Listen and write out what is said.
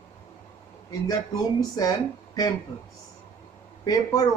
in the tombs and temples. Paper